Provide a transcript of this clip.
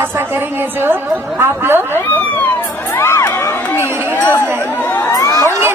ऐसा करेंगे जो आप लोग मेरे हो जाएंगे। होंगे।